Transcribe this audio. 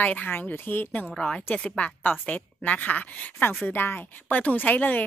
ลายทางอยู่ที่ 170 บาทต่อเซตนะคะ สั่งซื้อได้ เปิดถุงใช้เลย